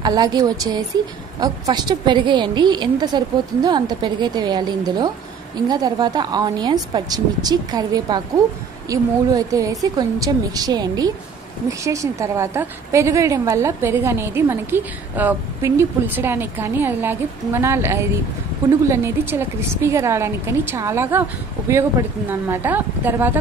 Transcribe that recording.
అలాగే వచ్చేసి ఫస్ట్ పెరుగేయండి, ఎంత సరిపోతుందో అంత పెరుగైతే వేయాలి ఇందులో. ఇంకా తర్వాత ఆనియన్స్, పచ్చిమిర్చి, కరివేపాకు ఈ మూడు అయితే వేసి కొంచెం మిక్స్ చేయండి. మిక్స్ చేసిన తర్వాత పెరుగు వేయడం వల్ల పెరుగు అనేది మనకి పిండి పులసడానికి కానీ అలాగే పుంగనాలు ఇది పునుగులు అనేది చాలా క్రిస్పీగా రావడానికి కానీ చాలాగా ఉపయోగపడుతుంది అనమాట. తర్వాత.